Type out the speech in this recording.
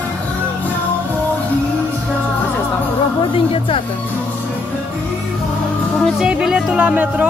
Robot de înghețată. Cum îți iei biletul la metrou,